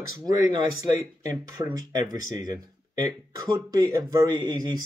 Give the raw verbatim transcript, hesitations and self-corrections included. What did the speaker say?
Works really nicely in pretty much every season. It could be a very easy